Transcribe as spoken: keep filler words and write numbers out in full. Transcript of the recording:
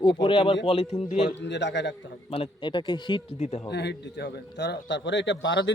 উপরে আবার পলিথিন দিয়ে পলিথিন দিয়ে ঢাকায় রাখতে হবে, মানে এটাকে হিট দিতে হবে। হ্যাঁ, হিট দিতে হবে। তারপরে এটা বারো দিন।